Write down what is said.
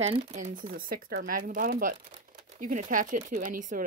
10, and this is a 6-dart mag on the bottom, but you can attach it to any sort